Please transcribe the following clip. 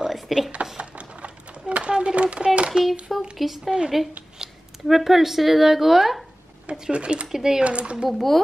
Strekk. Men fader, hvorfor er det ikke i fokus? Der er du. Det ble pølser i dag òg. Jeg tror ikke det gjør noe for Bobo.